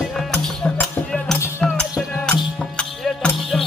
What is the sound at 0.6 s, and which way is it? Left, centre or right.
Music, left.